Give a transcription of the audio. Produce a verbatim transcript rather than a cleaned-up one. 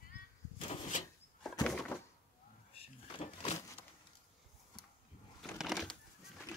Așa.